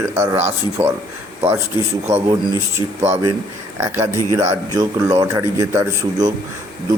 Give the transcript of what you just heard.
আর রাশিফল, পাঁচটি সুখবর নিশ্চিত পাবেন। একাধিক রাজযোগ, লটারি জেতার সুযোগ।